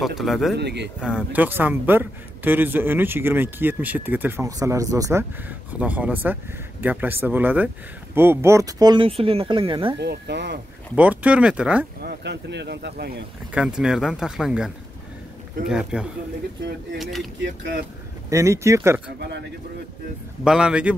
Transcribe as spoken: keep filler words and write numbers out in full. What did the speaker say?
Sotiladi. To'qson bir to'rt yuz o'n uch yigirma ikki yetmish yettiga telefon qilsalaringiz do'stlar, xudo xolasa gaplashsa bo'ladi. Bu bort polni usulini qilingan, ha? Bort, ha. Bort to'rt metr, ha? Ha, konteynerdan taxlangan. Konteynerdan taxlangan. Gap yo'q. Uzunligi to'rt, eni ikki qirq. Eni ikki qirq. Balandligi bir o'ttiz. Balandligi.